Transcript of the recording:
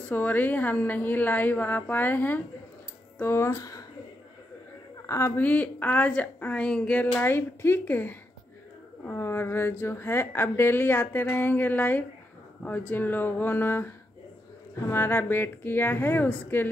Sorry, हम नहीं live आ पाए हैं, तो अभी आज आएंगे लाइव, ठीक है। और जो है अब डेली आते रहेंगे लाइव। और जिन लोगों ने हमारा वेट किया है उसके।